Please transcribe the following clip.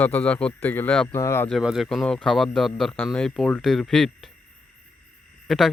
তাজা করতে গেলে আপনার আজে বাজে কোনো খাবার দেওয়ার দরকার নেই। পোলট্রির ফিড এটা।